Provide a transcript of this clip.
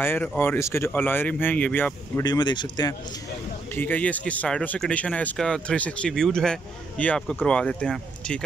Tyre और इसके जो अलॉय रिम हैं ये भी आप वीडियो में देख सकते हैं, ठीक है। ये इसकी साइडों से कंडीशन है, इसका 360 व्यू जो है ये आपको करवा देते हैं, ठीक है।